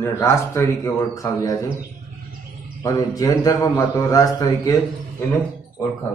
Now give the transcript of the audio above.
રાસ તરીકે ઓળખાવ્યા છે અને જૈન ધર્મમાં તો રાસ તરીકે એને ઓળખાવ્યા.